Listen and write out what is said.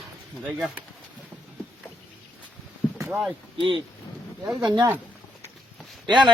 জায়গা। ভাই। কি? এই জান না। টেয়া।